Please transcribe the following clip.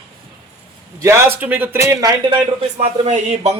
Just మీకు 399 rupees మాత్రమే ఈ.